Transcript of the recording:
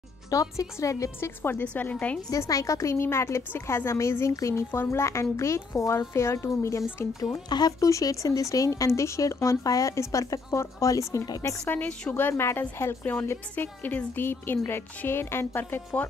Top 6 red lipsticks for this Valentine's. This Nykaa Creamy Matte Lipstick has amazing creamy formula and great for fair to medium skin tone. I have two shades in this range and this shade On Fire is perfect for all skin types. Next one is Sugar Matte as Hell Crayon Lipstick. It is deep in red shade and perfect for